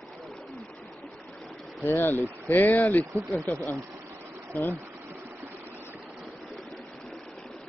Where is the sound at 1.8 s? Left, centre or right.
Left.